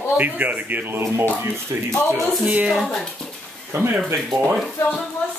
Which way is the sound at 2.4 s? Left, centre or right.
Right.